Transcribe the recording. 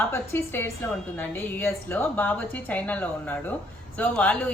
పాప వచ్చి స్టేట్స్లో ఉంటుందండి, యుఎస్లో. బాబు వచ్చి చైనాలో ఉన్నాడు. సో వాళ్ళు